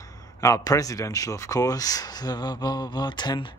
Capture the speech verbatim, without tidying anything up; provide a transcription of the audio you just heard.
Ah, presidential, of course. ten.